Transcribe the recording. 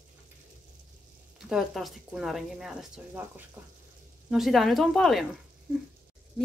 Toivottavasti Gunnarinkin mielestä se on hyvä, koska no sitä nyt on paljon.